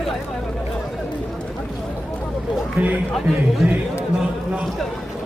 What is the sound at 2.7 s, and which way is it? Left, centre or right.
Speech, right.